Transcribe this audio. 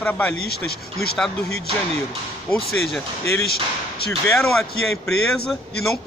Trabalhistas no estado do Rio de Janeiro. Ou seja, eles tiveram aqui a empresa e não